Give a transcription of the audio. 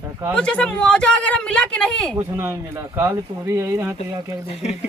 कुछ ऐसे मुआवजा वगैरह मिला कि नहीं? कुछ नहीं मिला। काल पूरी यही रहा तो या क्या दीदी।